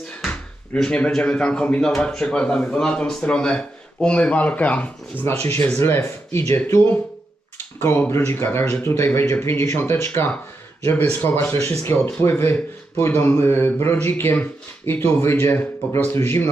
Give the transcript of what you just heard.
Już nie będziemy tam kombinować, przekładamy go na tą stronę. Umywalka, znaczy się zlew, idzie tu koło brodzika, także tutaj wejdzie 50, żeby schować te wszystkie odpływy, pójdą brodzikiem i tu wyjdzie po prostu zimno.